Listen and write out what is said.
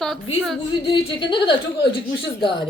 Biz bu videoyu çekene kadar çok acıkmışız galiba.